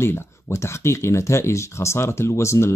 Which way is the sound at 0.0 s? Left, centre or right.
Left.